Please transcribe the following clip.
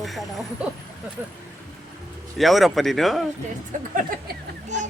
ಯಾವೂರಪ್ಪ ನೀನು?